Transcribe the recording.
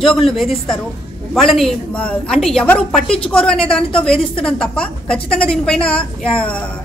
ఉద్యోగులను వేధిస్తారు, వాళ్ళని అంటే ఎవరు పట్టించుకోరు అనే దానితో వేధిస్తడం తప్ప ఖచ్చితంగా దీనిపైన.